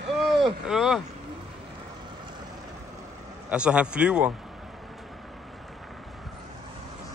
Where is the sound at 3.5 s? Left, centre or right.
Centre.